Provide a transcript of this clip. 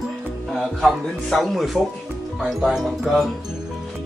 0 đến 60 phút hoàn toàn bằng cơ.